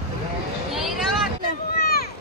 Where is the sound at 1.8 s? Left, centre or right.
Left.